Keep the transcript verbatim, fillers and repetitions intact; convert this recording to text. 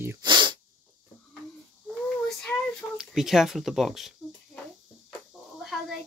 You. Ooh, it's Harry Potter. Be careful of the box. Okay. Oh, how do I